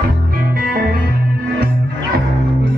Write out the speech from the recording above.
(no speech)